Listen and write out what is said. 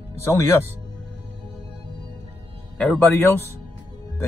It's only us. Everybody else,